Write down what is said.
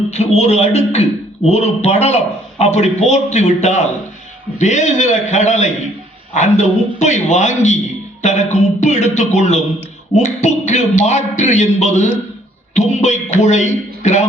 ஒரு அடுக்கு, ஒரு படலம் அப்படி போர்த்தி விட்டால் வேகிற கடலை அந்த உப்பை வாங்கி தனக்கு உப்பு எடுத்துக்கொள்ளும். உப்புக்கு மாற்று என்பது தும்பை குழை கிராம.